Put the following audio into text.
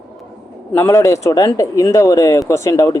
நம்மளுடைய ஸ்டூடெண்ட் இந்த ஒரு கொஸ்டின் டவுட்.